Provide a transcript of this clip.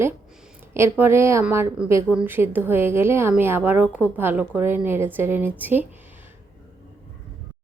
এরপরে আমার বেগুন সিদ্ধ হয়ে গেলে আমি আবারও খুব ভালো করে নেড়ে চেড়ে নিচ্ছি।